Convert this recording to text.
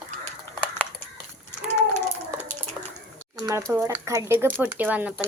നമ്മളിപ്പോൾ ഇവിടെ കടുക് പൊട്ടി വന്നപ്പോൾ.